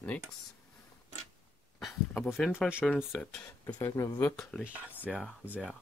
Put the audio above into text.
Nix. Aber auf jeden Fall schönes Set. Gefällt mir wirklich sehr, sehr.